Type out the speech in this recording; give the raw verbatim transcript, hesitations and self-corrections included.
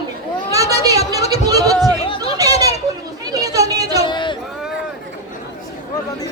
না দাদি, আপনি আমাকে ভুল বুঝছেন। তুমি আমার ভুল বুঝছো। নিয়ে যাও, নিয়ে যাও।